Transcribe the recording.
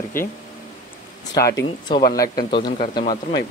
Starting. So 1,10,000 కడితే మాత్రం.